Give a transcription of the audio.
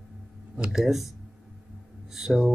like this. So